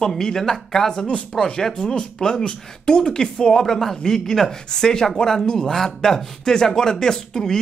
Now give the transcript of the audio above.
Família, na casa, nos projetos, nos planos, tudo que for obra maligna, seja agora anulada, seja agora destruída.